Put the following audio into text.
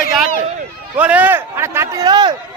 காட்டு போடு. அட தட்டுங்க.